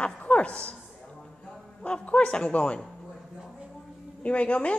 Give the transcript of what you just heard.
Of course. Well, of course I'm going. You ready to go, miss?